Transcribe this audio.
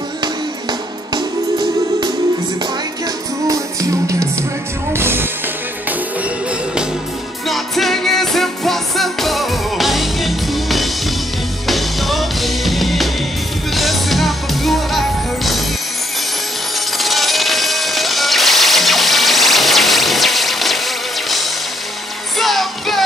'Cause if I can do it, you can spread your wings. Nothing is impossible. I can do it, you can spread your wings. Blessing up a flow like a river.